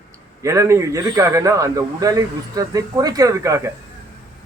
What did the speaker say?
இளநீர் எதுக்காகனா அந்த உடலை உஷ்ணத்தை குறைக்கிறதுக்காக.